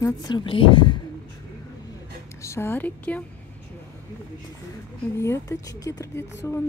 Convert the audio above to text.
15 рублей. Шарики, веточки традиционные.